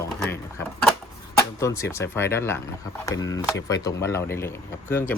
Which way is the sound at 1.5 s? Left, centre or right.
Centre.